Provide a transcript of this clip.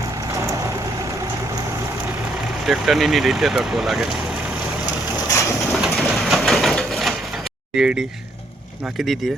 ટ્રેક્ટરની રીતે તડકો લાગે. શેરડી નાખી દીધી.